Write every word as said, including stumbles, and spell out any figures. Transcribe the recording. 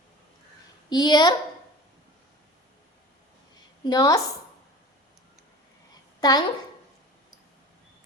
Ear, nose, tongue.